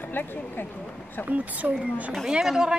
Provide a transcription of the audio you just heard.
Plekje, kijk. Zo. Je moet het zo doen. Zo. Ben jij met oranje?